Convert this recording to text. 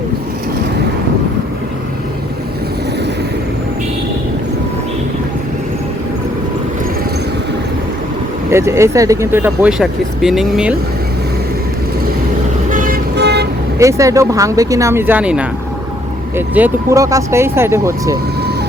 এই যে এই সাইডে কিন্তু এটা বৈশাখী স্পিনিং মিল। এই সাইডেও ভাঙবে কিনা আমি জানি না, যেহেতু পুরো কাজটা এই সাইডে হচ্ছে।